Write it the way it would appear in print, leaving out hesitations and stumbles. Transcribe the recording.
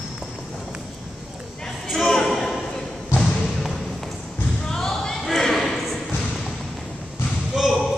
2. 3. Go.